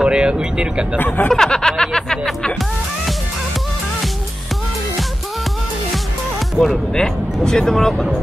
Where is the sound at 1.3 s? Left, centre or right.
Centre.